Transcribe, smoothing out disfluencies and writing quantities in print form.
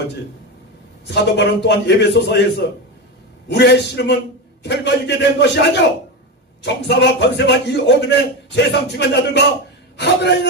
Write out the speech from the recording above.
사도 바울은 또한 에베소서에서 우리의 씨름은 혈과 육에 된 것이 아니요 정사와 권세와 이 어둠의 세상 주관자들과 하늘에 있는